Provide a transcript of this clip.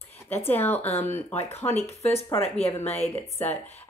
That's our iconic first product we ever made. It's